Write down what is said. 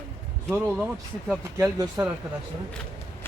Zor oldu ama bisiklet yaptık. Gel göster arkadaşlara.